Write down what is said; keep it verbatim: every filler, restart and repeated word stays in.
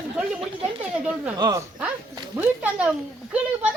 சொல்லி முடிச்சுட்டேன்னு இதை சொல்றேன். ஆ. ஆ? வீட்டு அந்த கீழே பார்த்தா.